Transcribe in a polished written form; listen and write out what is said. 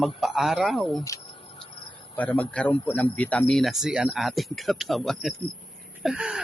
Magpaaraw para magkaroon po ng vitamina C ang ating katawan.